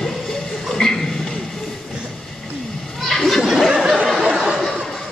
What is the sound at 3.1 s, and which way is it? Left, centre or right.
Children playing, centre.